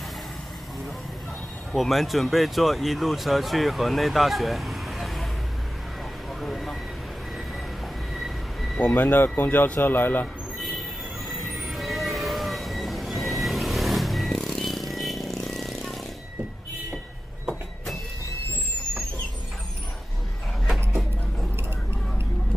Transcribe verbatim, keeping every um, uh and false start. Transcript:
我们准备坐一路车去河内大学。我们的公交车来了。